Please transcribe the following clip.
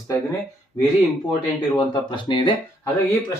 ಇದ್ದೀನಿ. Very important ಇರುವಂತ ಪ್ರಶ್ನೆ ಇದೆ. ಹಾಗಾಗಿ ಈ ಪ್ರಶ್ನೆ.